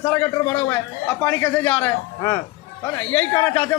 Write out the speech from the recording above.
सारा गटर भरा हुआ है, अब पानी कैसे जा रहा है? हाँ। है ना, यही कहना चाहते हैं।